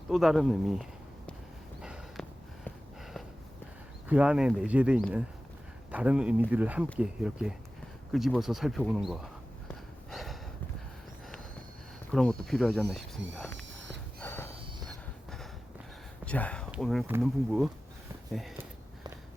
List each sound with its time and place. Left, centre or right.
0.1 s speech: centre
1.8 s a sound: centre
4.1 s speech: centre
10.1 s snort: centre
12.1 s speech: centre
13.6 s a sound: right
14.2 s snort: centre
16.2 s speech: centre